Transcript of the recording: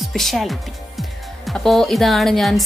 Speciality. അപ്പോൾ ഇതാണ് ഞാൻ.